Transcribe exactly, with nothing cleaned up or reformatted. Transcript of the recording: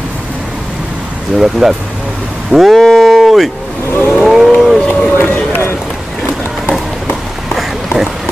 Zimebaki ngapi? Oi!